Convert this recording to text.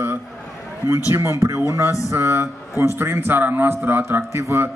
Muncim împreună să construim țara noastră atractivă.